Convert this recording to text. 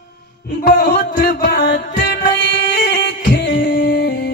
बहुत बात नहीं खे।